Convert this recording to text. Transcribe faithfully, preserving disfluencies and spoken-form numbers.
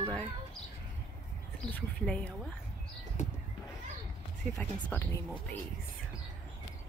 Though. It's a little flower. See if I can spot any more bees.